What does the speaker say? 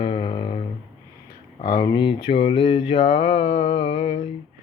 আমি চলে যাই।